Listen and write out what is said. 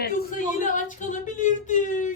Yoksa yine aç kalabilirdik.